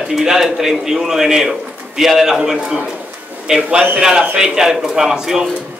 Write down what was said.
Actividad del 31 de enero, Día de la Juventud, el cual será la fecha de proclamación.